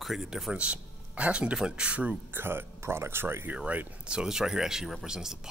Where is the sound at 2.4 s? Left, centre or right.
Right.